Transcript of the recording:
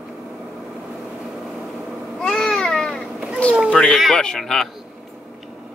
Pretty good question, huh?